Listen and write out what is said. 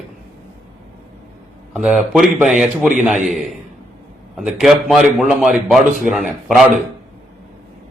அந்த பொறுக்கி பையன் எச்ச பொறுக்கி நாயி, அந்த கேப் மாதிரி முள்ள மாதிரி பாடுசுக்கிறானே ஃப்ராடு.